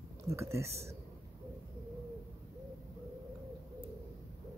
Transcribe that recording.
Look at this.